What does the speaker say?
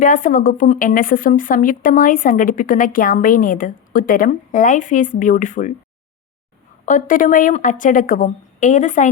വിദ്യാഭ്യാസ വകുപ്പും NSSും സംയുക്തമായി സംഘടിപ്പിക്കുന്ന ക്യാമ്പയിൻ ഏത്? ഉത്തരം: life is beautiful. ഒത്തൊരുമയും അച്ചടക്കവും ഏത്?